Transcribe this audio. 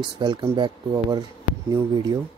Welcome back to our new video.